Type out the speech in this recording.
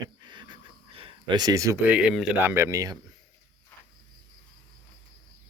104 Super XM จะดามแบบนี้ครับ